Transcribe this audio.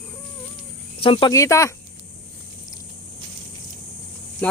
Sampagita.